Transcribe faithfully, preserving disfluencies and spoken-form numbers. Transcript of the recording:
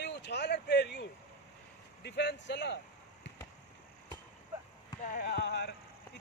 उछाल और फिर you defence चला यार।